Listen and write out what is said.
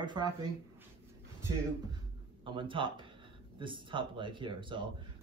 Trapping, 2, I'm on top, this top leg here. So.